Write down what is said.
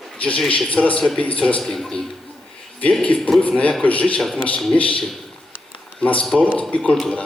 Gdzie żyje się coraz lepiej i coraz piękniej. Wielki wpływ na jakość życia w naszym mieście ma sport i kultura.